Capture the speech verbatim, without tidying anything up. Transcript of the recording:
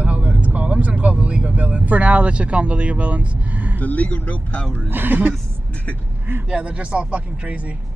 The hell that it's called. I'm just gonna call it the League of Villains. For now, let's just call them the League of Villains. The League of No Powers. Yeah, they're just all fucking crazy.